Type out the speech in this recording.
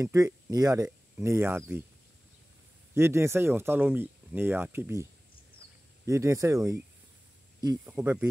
တွေ့နေရတဲ့နေရာသည် ရေတင်စက်ရုံဆောက်လုပ်မည့်နေရာဖြစ်ပြီး ရေတင်စက်ရုံ၏ဟိုဘက်ဘေး။